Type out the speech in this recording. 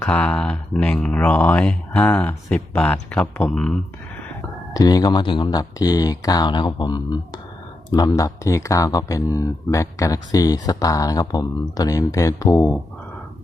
คา 150 บาทครับผม ทีนี้ก็มาถึงลำดับที่ 9 นะครับผม ลำดับที่ 9 ก็เป็น Black Galaxy Star นะครับผม ตัวนี้เป็นเพศผู้